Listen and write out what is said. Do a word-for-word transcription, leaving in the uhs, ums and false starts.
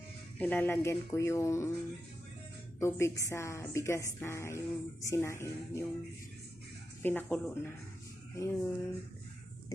Nilalagyan ko yung tubig sa bigas na yung sinaing, yung pinakulo na. Ayun.